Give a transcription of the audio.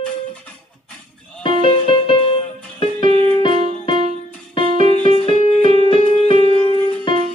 (no speech)